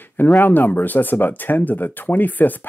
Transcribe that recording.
In round numbers, that's about 10 to the 25th